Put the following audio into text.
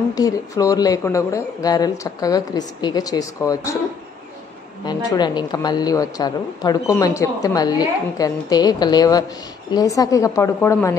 Floor లేకుండా కూడా గారెలు చక్కగా క్రిస్పీగా చేసుకోవచ్చు. అండ్ చూడండి, ఇంకా మళ్ళీ వచ్చారు. పడుకోమని చెప్తే మళ్ళీ ఇంకంతే, ఇక లేసాక ఇక పడుకోవడం.